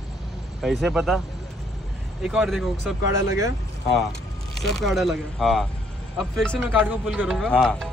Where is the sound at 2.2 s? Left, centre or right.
Centre.